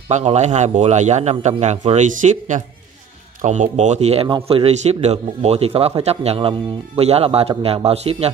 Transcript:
Bác còn lấy hai bộ là giá 500 ngàn free ship nha. Còn một bộ thì em không free ship được, một bộ thì các bác phải chấp nhận là với giá là 300 ngàn bao ship nha.